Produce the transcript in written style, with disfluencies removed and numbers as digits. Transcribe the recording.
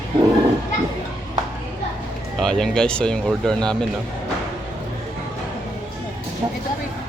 Ayan guys, so yung order namin, no.